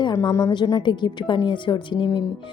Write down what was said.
আর মামামের জন্য একটা গিফট বানিয়েছে অর্জিনী মিমি।